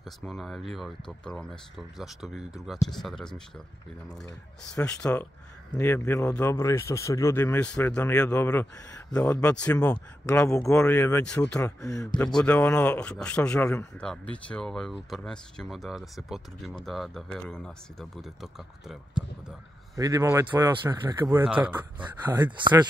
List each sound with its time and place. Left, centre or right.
0.0 s speech: centre
4.7 s speech: centre
20.0 s speech: centre
21.5 s speech: centre
22.2 s speech: centre